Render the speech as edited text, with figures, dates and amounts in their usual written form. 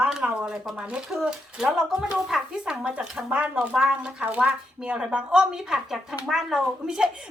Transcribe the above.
บ้านเราอะไรประมาณนี้คือ แล้วเราก็มาดูผักที่สั่งมาจากทางบ้านเราบ้างนะคะ ว่ามีอะไรบ้างอ้อมีผักจากทางบ้านเราไม่ใช่